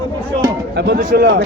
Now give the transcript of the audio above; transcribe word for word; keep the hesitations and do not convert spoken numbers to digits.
পঁচিশশো।